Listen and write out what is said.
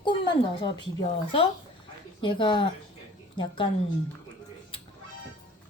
조금만 넣어서 비벼서 얘가 약간.